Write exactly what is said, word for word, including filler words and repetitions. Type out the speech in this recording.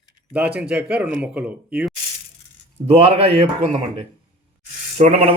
దాల్చిన చెక్క రెండు ముక్కలు. ఇవి ద్వారగా వేపుకుందామండి. చూడండి, మనం.